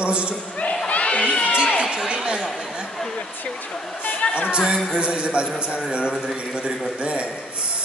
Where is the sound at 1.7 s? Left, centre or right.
Right.